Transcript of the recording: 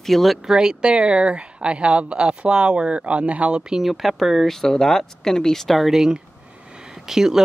If you look right there, I have a flower on the jalapeno peppers, so that's going to be starting. Cute little